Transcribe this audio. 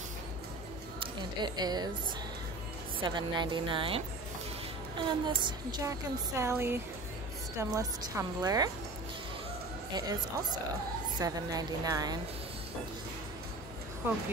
And it is $7.99. And then this Jack and Sally stemless tumbler. It is also $7.99. Hope you